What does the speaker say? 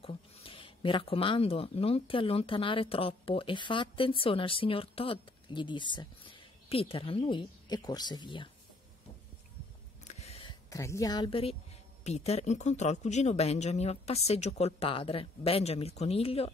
Mi raccomando, non ti allontanare troppo e fa attenzione al signor Todd, gli disse. Peter annuì e corse via. Tra gli alberi, Peter incontrò il cugino Benjamin a passeggio col padre. Benjamin il coniglio.